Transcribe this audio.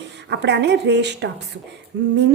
આપણે આને રેસ્ટ આપશું.